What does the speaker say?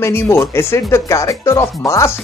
Many more essayed the character of mass.